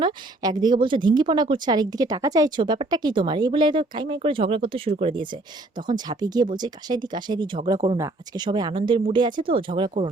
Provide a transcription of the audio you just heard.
না? একদিকে বলছো ধিঙ্গিপনা করছে, আরেকদিকে টাকা চাইছো, ব্যাপারটা কি তোমার? এই বলে একদম কাইমাই করে ঝগড়া করতে শুরু করে দিয়েছে। তখন ঝাঁপি গিয়ে বলছে, কাঁসাইদি কাঁসাইদি ঝগড়া করো না, আজকে সবাই আনন্দের মুডে আছে তো, ঝগড়া করো।